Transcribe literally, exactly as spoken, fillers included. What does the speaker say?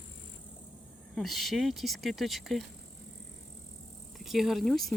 Ось ще якісь квіточки. Такі гарнюсінькі.